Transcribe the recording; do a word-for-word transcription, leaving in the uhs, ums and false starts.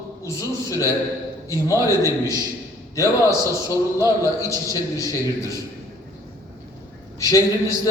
Uzun süre ihmal edilmiş devasa sorunlarla iç içe bir şehirdir. Şehrimizde